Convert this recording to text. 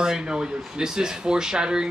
Already know what your This is foreshadowing.